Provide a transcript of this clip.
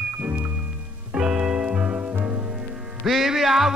Baby, I